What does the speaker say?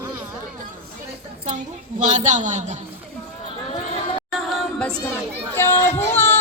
सांगू? वादा वादा. बस. क्या हुआ?